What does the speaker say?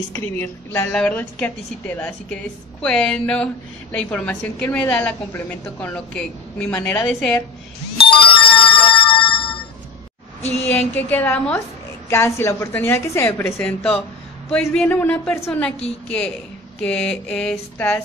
Escribir. La verdad es que a ti sí te da, así que es bueno. La información que él me da la complemento con lo que mi manera de ser. ¿Y en qué quedamos? Casi la oportunidad que se me presentó. Pues viene una persona aquí que está.